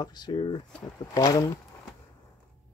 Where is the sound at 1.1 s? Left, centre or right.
Left.